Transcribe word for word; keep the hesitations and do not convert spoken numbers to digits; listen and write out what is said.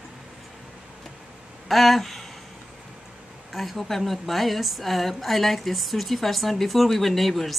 Uh, I hope I'm not biased. Uh, I like this Surti Farsan. Before we were neighbors.